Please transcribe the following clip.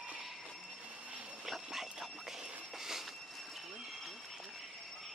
ក្លឹបបែកចប់មកគេ។